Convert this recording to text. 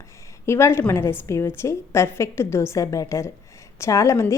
ఇవాళ మన రెసిపీ వచ్చి పర్ఫెక్ట్ దోశ బ్యాటర్. చాలామంది